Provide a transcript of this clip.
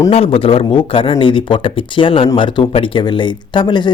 முன்னாள் முதல்வர் மு. கருணாநிதி போட்ட பிச்சையால் நான் மருத்துவம் படிக்கவில்லை. தமிழிசை.